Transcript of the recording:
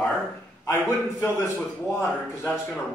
I wouldn't fill this with water because that's going to